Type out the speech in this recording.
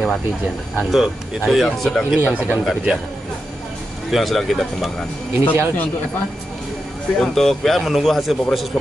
Lewati Jenderal. Itu yang sedang kita ini yang sedang kembangkan. Ya. Itu yang sedang kita kembangkan. Inisial untuk FA? Untuk PA menunggu hasil proses.